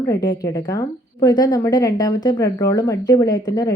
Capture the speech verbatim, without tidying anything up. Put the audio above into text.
റെഡിയാക്കി എടുക്കാം. ഇപ്പോൾ ഇതാ നമ്മുടെ രണ്ടാമത്തെ ബ്രെഡ് റോളും അടിപൊളിയായി തന്നെ.